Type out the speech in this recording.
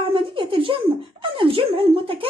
عملية الجمع، أنا الجمع المتكامل.